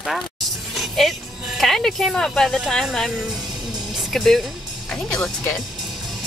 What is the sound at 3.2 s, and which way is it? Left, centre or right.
Music, centre.